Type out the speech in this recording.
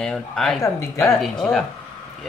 Ngayon ay Ito, ang bigat. paligayin sila.